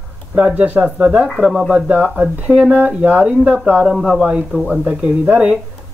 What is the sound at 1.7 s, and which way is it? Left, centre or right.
Speech, right.